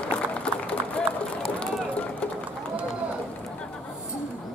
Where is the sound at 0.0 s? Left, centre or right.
Left.